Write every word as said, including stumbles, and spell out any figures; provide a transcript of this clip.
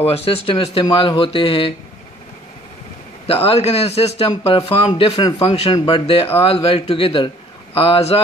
और सिस्टम इस्तेमाल होते हैं। The organ and system perform different function, but they all work together. आज़ा।